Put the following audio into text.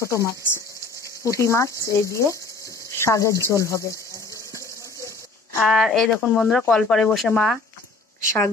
ছোট মাছ, পুঁটি মাছ, এই দিয়ে শাকের ঝোল হবে। আর এই দেখুন বন্ধুরা, কলপারে বসে মা শাক।